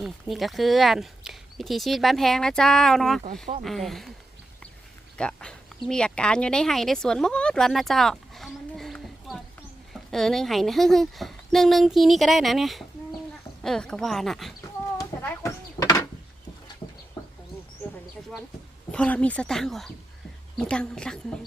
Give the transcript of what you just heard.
นี่ก็คืออันวิถีชีวิตบ้านแพงนะเจ้าเนาะ ก็มีอาการอยู่ในไฮ่ในสวนหมดวันนะเจ้า เออ นึ่งไฮ่นะ นึ่งทีนี่ก็ได้นะเนี่ย เออ ก็ว่าน่ะ โอ้ จะได้คน พอเรามีสตางค์ก่อ มีตังค์สัก